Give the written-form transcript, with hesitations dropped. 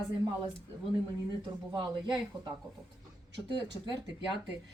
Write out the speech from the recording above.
Займалась, вони мені не турбували. Я їх отак от. Четвертий, п'ятий.